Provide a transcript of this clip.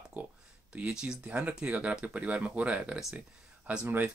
आपको। तो ये चीज़ ध्यान रखिएगा अगर आपके परिवार में हो रहा है, अगर ऐसे हस्बैंड वाइफ।